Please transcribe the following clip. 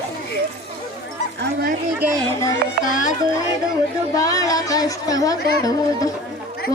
ಅವರಿಗೆ ನಾನು ಕಾದು ಇಡುವುದು ಬಹಳ ಕಷ್ಟವ ಕೊಡುವುದು.